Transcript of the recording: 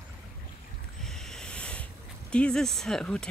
Dieses Hotel.